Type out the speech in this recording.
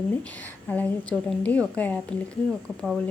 అలాగే చూడండి, ఒక యాపిల్కి ఒక పావు.